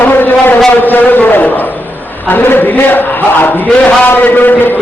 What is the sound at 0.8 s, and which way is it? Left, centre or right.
A man's voice, left.